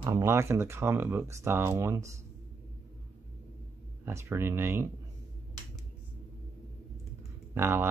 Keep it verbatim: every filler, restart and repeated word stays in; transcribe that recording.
I'm liking the comic book style ones. That's pretty neat. Now I